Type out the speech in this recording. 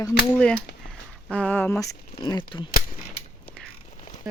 Гнули эту.